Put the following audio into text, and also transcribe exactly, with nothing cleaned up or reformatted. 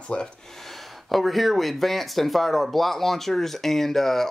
Left. Over here we advanced and fired our blight launchers and uh,